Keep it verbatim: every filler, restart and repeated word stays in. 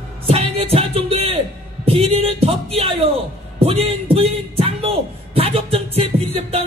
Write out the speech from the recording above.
사형에 처할 정도의 비리를 덮기 위하여 본인, 부인, 장모, 가족 정치의 비리 집단.